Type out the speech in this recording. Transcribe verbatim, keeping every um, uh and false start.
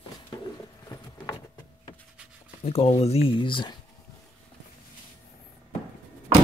Like all of these.